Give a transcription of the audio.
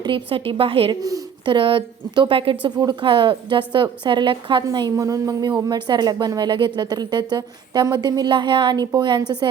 ट्रीपसाठी बाहेर, तर तो पॅकेटचं फूड जास्त सॅरेलॅक खात नाही, म्हणून मग मी होममेड सॅरेलॅक बनवायला घेतलं. तर त्यामध्ये मी लाह्या आणि पोह्यांचं.